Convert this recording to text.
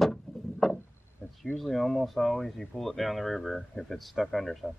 It's usually almost always you pull it down the river if it's stuck under something.